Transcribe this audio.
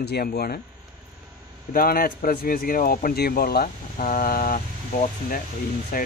ചെയ്യാൻ പോവാണ്. ഇതാണ് എക്സ്പ്രസ് മ്യൂസിക്കിനെ ഓപ്പൺ ചെയ്യുമ്പോൾ ഉള്ള ബോക്സിന്റെ ഇൻസൈഡ്.